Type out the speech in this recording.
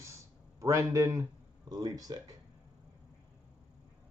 Brendan Leipsic.